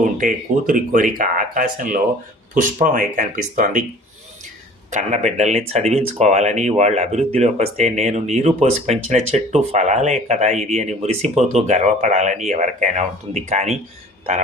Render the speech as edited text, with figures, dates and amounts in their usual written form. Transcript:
ఉంటే కూతురి కోరిక ఆకాశంలో పుష్పమై కనిపిస్తోంది. కన్న బిడ్డల్ని చదివించుకోవాలని, వాళ్ళు అభివృద్ధిలోకి వస్తే నేను నీరు పోసి పెంచిన చెట్టు ఫలాలే కదా ఇవి అని మురిసిపోతూ గర్వపడాలని ఎవరికైనా ఉంటుంది. కానీ తన